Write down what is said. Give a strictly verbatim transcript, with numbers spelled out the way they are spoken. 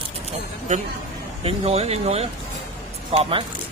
กินกินโชยกินโชยกรอบไหม